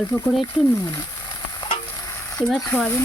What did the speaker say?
অল্প করে একটু নুন। এবার সয়াবিন।